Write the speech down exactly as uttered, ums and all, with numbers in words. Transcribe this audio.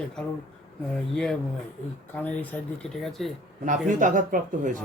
কারোর আহ, ইয়ে এই কানের এই সাইড দিয়ে কেটে গেছে। মানে আপনিও তো আঘাতপ্রাপ্ত হয়েছেন।